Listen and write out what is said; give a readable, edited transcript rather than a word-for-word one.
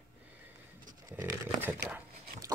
etc.